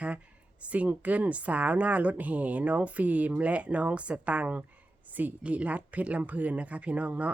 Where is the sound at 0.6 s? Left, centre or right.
Right.